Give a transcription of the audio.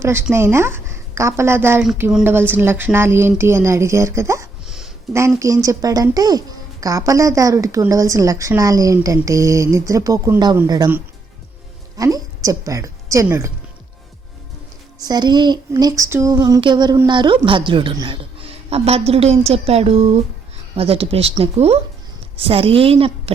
ప్రశ్న అయినా కాపలాదారునికి ఉండవలసిన లక్షణాలు ఏంటి అని అడిగారు కదా. దానికి ఏం చెప్పాడంటే, కాపలాదారుడికి ఉండవలసిన లక్షణాలు ఏంటంటే నిద్రపోకుండా ఉండడం అని చెప్పాడు చెన్నుడు. సరే, నెక్స్ట్ ఇంకెవరు ఉన్నారు? భద్రుడు ఉన్నాడు. ఆ భద్రుడు ఏం చెప్పాడు? మొదటి ప్రశ్నకు సరి అయిన